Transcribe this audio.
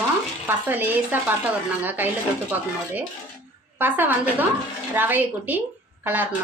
பசை லேசாக பசை வரணுங்க. கையில் தொட்டு பார்க்கும்போது பசை வந்ததும் ரவையை கொட்டி கலரணும்.